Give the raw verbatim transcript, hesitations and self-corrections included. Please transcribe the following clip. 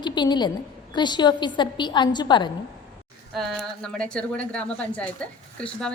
പിന്നിലെന്ന് കൃഷി officer P Anju പറഞ്ഞു. നമ്മുടെ ചെറുപുഴ ഗ്രാമപഞ്ചായത്ത് കൃഷിഭവൻ.